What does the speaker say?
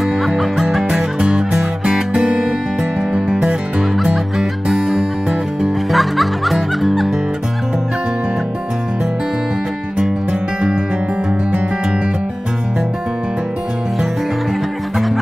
(no speech)